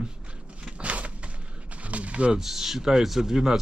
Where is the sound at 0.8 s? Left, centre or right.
Right.